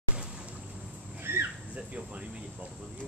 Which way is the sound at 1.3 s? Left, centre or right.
Right.